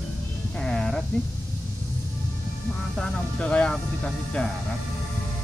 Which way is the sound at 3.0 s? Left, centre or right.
Centre.